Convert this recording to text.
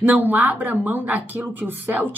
Não abra mão daquilo que o céu